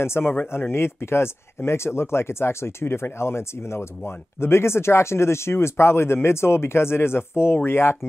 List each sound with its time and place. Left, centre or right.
0.0 s speech: left